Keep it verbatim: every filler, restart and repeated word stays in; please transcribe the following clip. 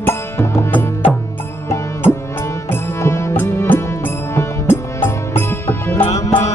Rama.